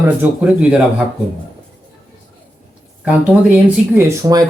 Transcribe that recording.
আমরা যোগ করে 2 দ্বারা ভাগ করব, কারণ তোমাদের এমসিকিউ এর সময়।